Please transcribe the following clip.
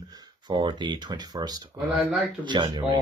For the 21st of Well, I like to January.